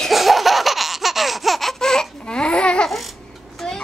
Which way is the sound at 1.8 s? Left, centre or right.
Centre.